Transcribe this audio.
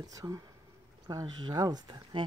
Пожалуйста.